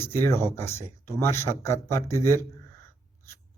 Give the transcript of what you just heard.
স্ত্রীর হক আছে। তোমার সাক্ষাৎ প্রার্থীদের।